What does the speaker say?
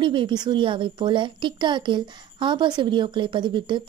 Baby சூர்யாவைப் போல டிக்டாக்கில் ஆபாச வீடியோக்களை பதிவிட்டு.